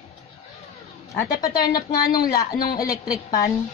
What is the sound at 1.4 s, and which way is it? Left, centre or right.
Speech, centre.